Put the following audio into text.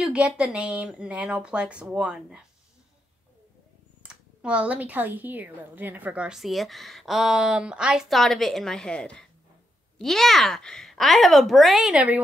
You get the name Nanoplex 1? Well, let me tell you here, little Jennifer Garcia. I thought of it in my head. Yeah, I have a brain, everyone.